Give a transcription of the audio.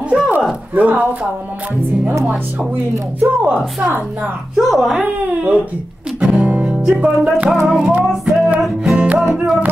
Sure. No. Ah, okay, mama mwandini. Elo mwachisha bwino. Sure. Sana. Sure. Okay. Chikonda cha Mose.